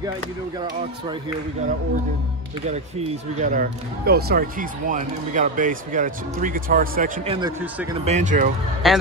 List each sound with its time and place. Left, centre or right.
2.7 s speech: centre
8.8 s a man's voice: centre